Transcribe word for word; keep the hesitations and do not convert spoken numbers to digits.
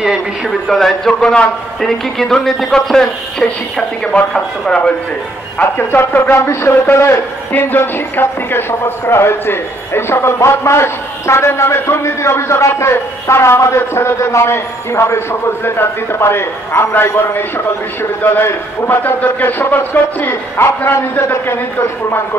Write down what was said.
এই বিশ্ববিদ্যালয়ের যোগ্য নন, তিনি কি কি দুর্নীতি করছেন, সেই শিক্ষার্থীকে বরখাস্ত করা হয়েছে। আজকে চট্টগ্রাম বিশ্ববিদ্যালয়ে তিনজন শিক্ষার্থীকে শোকজ করা হয়েছে। এই সকল বদমাশ যাদের নামে দুর্নীতির অভিযোগ আছে, তারা আমাদের ছেলেদের নামে কিভাবে show cause letter দিতে পারে? আমরাই বরং এই সকল বিশ্ববিদ্যালয়ের উপাচার্যকে শোকজ করছি, আপনারা নিজেদেরকে নির্দোষ প্রমাণ করুন।